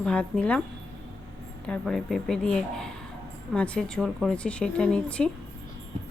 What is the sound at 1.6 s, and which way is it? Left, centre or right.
Speech, centre.